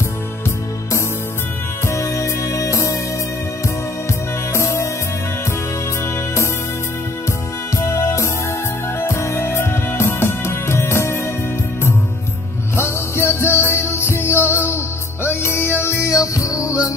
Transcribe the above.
Halka dai no cio, ia liafuan.